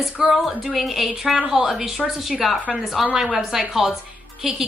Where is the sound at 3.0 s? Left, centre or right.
Centre.